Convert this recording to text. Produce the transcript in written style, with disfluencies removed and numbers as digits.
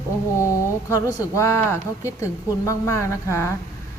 โอ้โห เขารู้สึกว่าเขาคิดถึงคุณมาก ๆ นะคะ